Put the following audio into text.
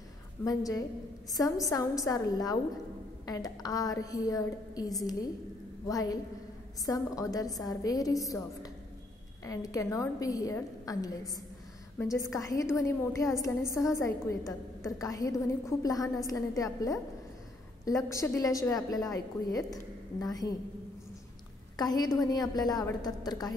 म्हणजे some sounds are loud and are heard easily, while some others are very soft and cannot be heard unless. म्हणजेच काही ध्वनी मोठे असल्याने सहज ऐकू येतात, तर काही ध्वनी खूप लहान असल्याने ते आपल्या लक्ष दिल्याशिवाय आपल्याला ऐकू येत नाही. काही ध्वनी आपल्याला आवडतात तर काही.